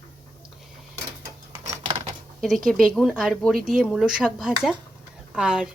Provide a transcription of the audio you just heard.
এদিকে বেগুন আর বড়ি দিয়ে মূলো শাক ভাজা, আর।